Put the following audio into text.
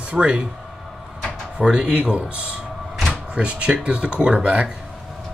3 for the Eagles. Chris Chick is the quarterback.